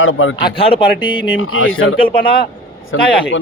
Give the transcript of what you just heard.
आखाड party नेमकी संकल्पना काय आहे?